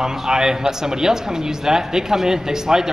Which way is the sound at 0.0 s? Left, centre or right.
Right.